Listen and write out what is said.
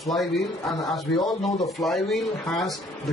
Flywheel, and as we all know, the flywheel has the